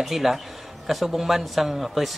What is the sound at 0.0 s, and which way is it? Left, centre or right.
A man's voice, centre.